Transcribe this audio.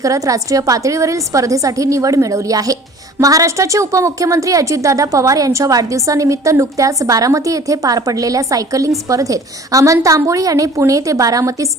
करत राष्ट्रीय पातळीवरील स्पर्धेसाठी निवड मिळवली आहे. महाराष्ट्राचे उपमुख्यमंत्री अजितदादा पवार यांच्या वाढदिवसानिमित्त नुकत्याच बारामती येथे पार पडलेल्या सायकलिंग स्पर्धेत अमन तांबोळी याने पुणे ते बारामती.